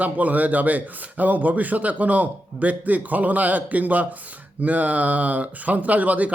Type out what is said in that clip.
Example হয়ে যাবে এবং ভবিষ্যতে কোনো ব্যক্তি খলনায়ক কিংবা সন্ত্রাসবাদী।